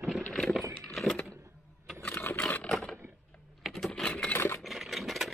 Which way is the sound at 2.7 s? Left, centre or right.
Centre.